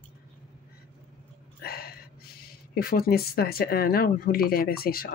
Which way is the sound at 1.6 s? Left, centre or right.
Left.